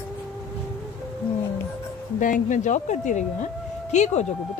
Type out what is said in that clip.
Bank में job करती रही हूँ। ठीक हो जाओगे बेटा।